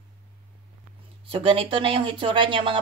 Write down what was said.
So ganito na yung itsura niya mga